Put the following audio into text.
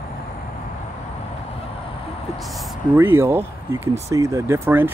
It's real. You can see the differential.